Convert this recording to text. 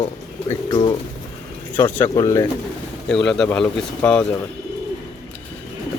একটু চর্চা করলে এগুলাতে ভালো কিছু পাওয়া যাবে।